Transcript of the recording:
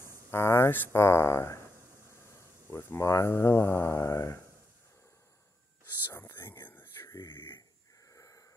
I spy with my little eye something in the tree.